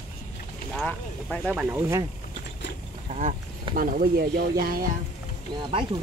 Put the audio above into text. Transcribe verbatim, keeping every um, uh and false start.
Đó, tới, tới bà nội ha. À, bà nội bây giờ vô vai à, bán.